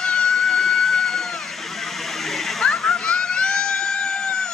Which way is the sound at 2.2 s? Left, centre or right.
Centre.